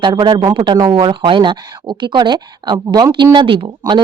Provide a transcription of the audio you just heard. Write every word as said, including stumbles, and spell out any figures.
তারপর আর বম ফোটানো ওর হয় না। ও কি করে, বম কিনা দিব মানে।